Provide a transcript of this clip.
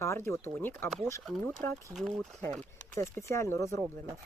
Кардіотонік або ж Nutra Q10. Це спеціально розроблена